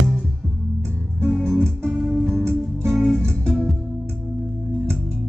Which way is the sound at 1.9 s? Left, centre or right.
Centre.